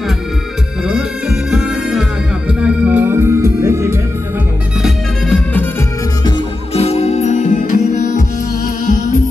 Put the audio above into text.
กันถนนบ้านนากับทางด้านของเล็กซีเพชรนะครับผม